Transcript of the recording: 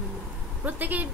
প্রত্যেকেই।